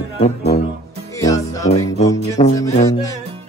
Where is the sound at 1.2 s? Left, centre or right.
Centre.